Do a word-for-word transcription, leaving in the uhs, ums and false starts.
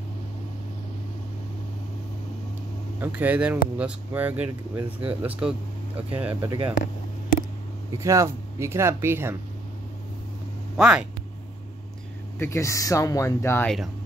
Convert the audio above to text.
Okay, then let's we're gonna let's go. Let's go. Okay, I better go. You cannot you cannot beat him. Why? Because someone died.